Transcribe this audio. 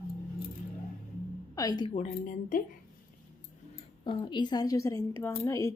ఇది కూడా అండి అంతే. ఈ సారీ చూసారు ఎంత బాగుందో. ఇది.